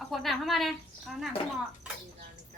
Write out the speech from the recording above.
เอาขวดน้ำเข้ามาเนี่ยเอาน้ำเข้ามา